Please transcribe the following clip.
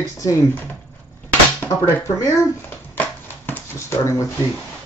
16 Upper Deck Premier. So starting with the